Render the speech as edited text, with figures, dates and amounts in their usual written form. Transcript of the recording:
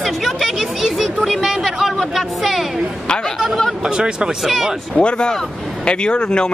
You think it's easy to remember all what God said? I don't want to. I'm sure he's probably said a lot. What about, have you heard of No